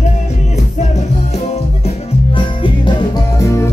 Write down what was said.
De mis hermanos y del barrio.